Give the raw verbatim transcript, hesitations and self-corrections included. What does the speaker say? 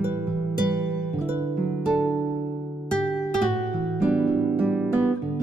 (no speech)